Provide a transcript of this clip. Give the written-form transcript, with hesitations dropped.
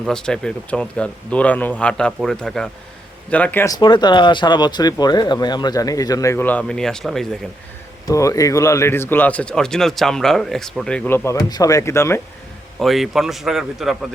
Canvas টাইপের খুব চমৎকার, দৌড়ানো, হাঁটা, পরে থাকা। যারা ক্যাশ পরে তারা সারা বছরই পরে, আমরা জানি। এই জন্য এগুলো আমি নিয়ে আসলাম। এই দেখেন, তো এইগুলো লেডিসগুলো আছে অরিজিনাল চামড়ার এক্সপোর্টের, এগুলো পাবেন সব একই দামে, ওই 1500 টাকার ভিতরে আপনাদের।